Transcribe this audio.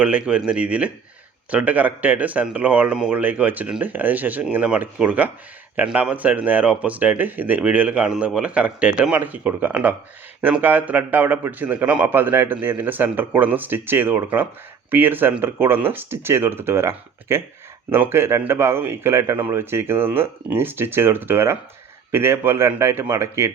മുകളിലേക്ക് വരുന്ന രീതിയിൽ ത്രെഡ് കറക്റ്റായിട്ട് സെൻട്രൽ ഹോളിന്റെ മുകളിലേക്ക് വെച്ചിട്ടുണ്ട്. അതിനുശേഷം ഇങ്ങനെ മടക്കി കൊടുക്കുക. രണ്ടാമത്തെ സൈഡ് നേരെ ഓപ്പോസിറ്റായിട്ട് ഇത് വീഡിയോയിൽ കാണുന്ന പോലെ കറക്റ്റായിട്ട് മടക്കി കൊടുക്കുക കണ്ടോ. ഇനി നമുക്ക് ആ ത്രെഡ് അവിടെ പിടിച്ച് നിൽക്കണം. അപ്പോൾ അതിനായിട്ട് എന്ത് ചെയ്യുക, ഇതിന്റെ സെൻറ്റർ കൂടെ ഒന്ന് സ്റ്റിച്ച് ചെയ്ത് കൊടുക്കണം. അപ്പോൾ ഈ ഒരു സെൻറ്റർ കൂടെ ഒന്ന് സ്റ്റിച്ച് ചെയ്ത് കൊടുത്തിട്ട് വരാം. ഓക്കെ, നമുക്ക് രണ്ട് ഭാഗം ഈക്വലായിട്ടാണ് നമ്മൾ വെച്ചിരിക്കുന്നതെന്ന് ഇനി സ്റ്റിച്ച് ചെയ്ത് കൊടുത്തിട്ട് വരാം. അപ്പോൾ ഇതേപോലെ രണ്ടായിട്ട് മടക്കിയിട്ട്.